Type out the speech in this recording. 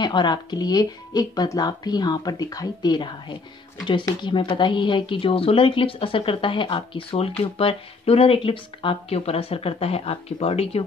और आपके लिए एक बदलाव भी यहाँ पर दिखाई दे रहा है। जैसे कि हमें पता ही है कि जो सोलर इक्लिप्स असर करता है आपकी सोल के ऊपर, लूनर इक्लिप्स आपके ऊपर असर करता है आपकी बॉडी के ऊपर।